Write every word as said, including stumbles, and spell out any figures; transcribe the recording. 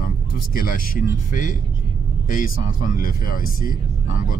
Donc tout ce que la Chine fait, et ils sont en train de le faire ici en bonne.